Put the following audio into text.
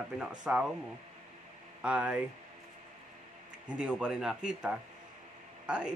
Ng asawa mo ay hindi mo pa rin nakita, ay.